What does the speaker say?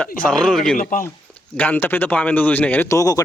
సర్ర ఉరికింది. గంత పెద్ద పాము ఎందుకు చూసినా కానీ తోక.